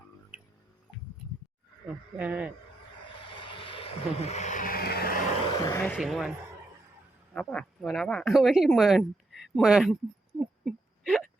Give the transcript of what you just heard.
ได้ ให้สีนวล เอาป่ะนวลเอาป่ะเฮ้ยเมินเมิน